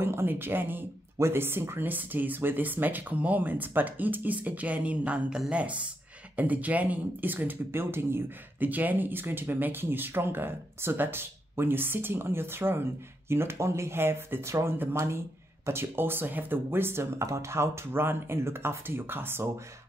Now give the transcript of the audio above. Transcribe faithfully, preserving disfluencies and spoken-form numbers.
On a journey where there's synchronicities, where there's magical moments, but it is a journey nonetheless. And the journey is going to be building you. The journey is going to be making you stronger so that when you're sitting on your throne, you not only have the throne, the money, but you also have the wisdom about how to run and look after your castle.